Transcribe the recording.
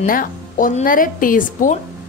1.5 teaspoon.